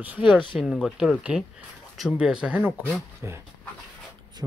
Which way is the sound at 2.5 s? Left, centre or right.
Right.